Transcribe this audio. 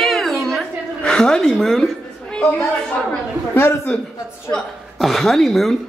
Honeymoon? Oh, that's Madison. That's true. A honeymoon?